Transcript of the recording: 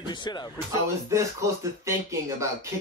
I was this close to thinking about kicking.